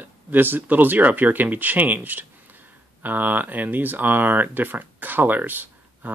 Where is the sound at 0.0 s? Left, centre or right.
Right.